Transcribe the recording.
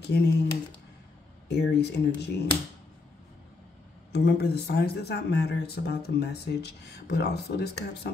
Beginning, Aries energy. Remember, the signs does not matter. It's about the message. But also this could have something.